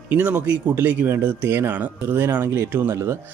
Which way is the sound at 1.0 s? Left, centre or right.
Right.